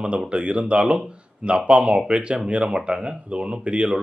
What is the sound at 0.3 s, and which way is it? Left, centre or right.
A man's voice, right.